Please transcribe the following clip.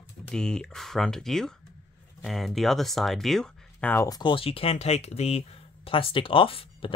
The front view and the other side view. Now, of course, you can take the plastic off, but